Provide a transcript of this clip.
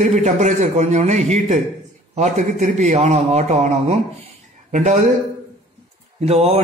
திருப்பி temperature கொஞ்சோடனே heat ஆற்றுக்கு திருப்பி ஆன் ஆகும், ஆட்டோ ஆன் ஆகும். ரெண்டாவது இந்த ஓவன்.